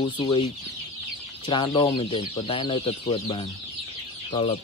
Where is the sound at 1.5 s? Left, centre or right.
Centre.